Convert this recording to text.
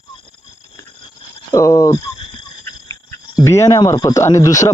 बियाण्यामार्फत आणि दुसरा.